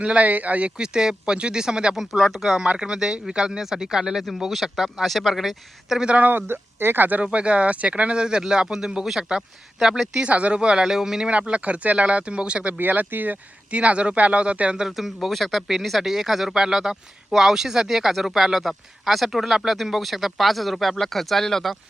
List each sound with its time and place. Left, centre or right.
0.0 s speech: right
0.8 s speech: centre
6.1 s speech: right
6.5 s speech: right
7.2 s speech: right; by 10.1 s centre
10.2 s speech: right; by 11.3 s centre
11.3 s speech: right
12.8 s speech: right
13.7 s speech: right
14.9 s speech: centre